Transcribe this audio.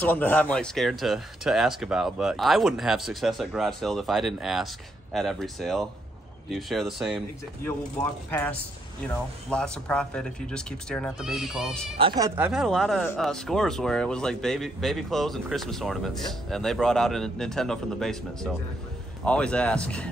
One that I'm like scared to ask about, but I wouldn't have success at garage sales if I didn't ask at every sale. Do you share the same? You'll walk past, you know, lots of profit if you just keep staring at the baby clothes. I've had a lot of scores where it was like baby clothes and Christmas ornaments, and they brought out a Nintendo from the basement. So always ask.